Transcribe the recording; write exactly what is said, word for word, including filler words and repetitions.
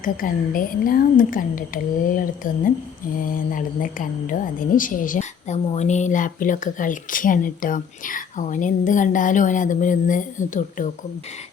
ഒക്കെ കണ്ട് എല്ലാം ഒന്ന് കണ്ടിട്ട് എല്ലായിടത്തും ഒന്ന് നടന്ന് കണ്ടു. അതിന് ശേഷം മോന് ലാപ്പിലൊക്കെ കളിക്കുകയാണ് കേട്ടോ. ഓൻ എന്ത് കണ്ടാലും ഓൻ അതുമ്മലൊന്ന് തൊട്ട് നോക്കും.